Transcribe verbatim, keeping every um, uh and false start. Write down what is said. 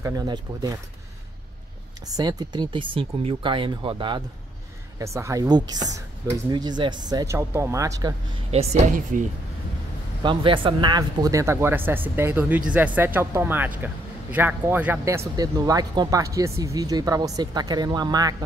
Caminhonete por dentro. cento e trinta e cinco mil quilômetros rodado. Essa Hilux dois mil e dezessete automática S R V. Vamos ver essa nave por dentro agora, essa S dez dois mil e dezessete automática. Já corre, já desce o dedo no like, compartilha esse vídeo aí pra você que tá querendo uma máquina.